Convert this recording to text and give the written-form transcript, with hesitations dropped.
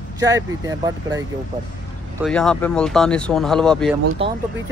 चाय पीते हैं बट कढ़ाई के ऊपर। तो यहाँ पे मुल्तानी सोन हलवा भी है। मुल्तान तो पीछे।